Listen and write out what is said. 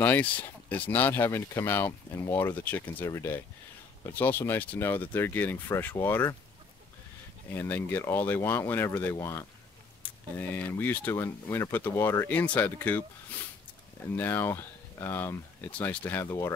Nice is not having to come out and water the chickens every day. But it's also nice to know that they're getting fresh water and they can get all they want whenever they want. And we used to, when winter, put the water inside the coop, and now it's nice to have the water.